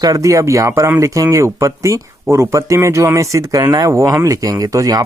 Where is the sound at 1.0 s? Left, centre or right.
Right.